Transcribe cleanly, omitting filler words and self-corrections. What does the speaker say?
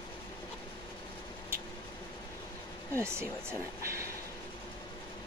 Let's see what's in it.